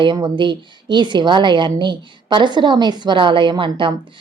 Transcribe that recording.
ఉంది. ఈ శివాలయాన్ని పరశురామేశ్వరాలయం అంటాం.